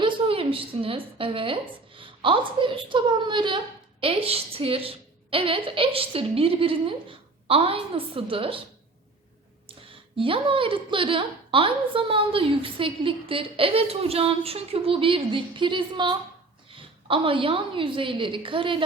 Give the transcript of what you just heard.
Söylemiştiniz. Evet. Alt ve üst tabanları eştir. Evet, eştir. Birbirinin aynısıdır. Yan ayrıtları aynı zamanda yüksekliktir. Evet hocam, çünkü bu bir dik prizma. Ama yan yüzeyleri kareler.